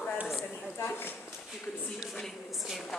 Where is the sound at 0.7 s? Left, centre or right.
Left.